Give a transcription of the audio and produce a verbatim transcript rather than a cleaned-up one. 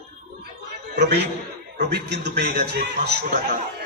প্রবীর, প্রবীর কিন্তু পেয়ে গেছে পাঁচশো টাকা।